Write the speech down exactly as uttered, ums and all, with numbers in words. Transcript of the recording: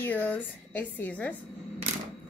Use a scissors.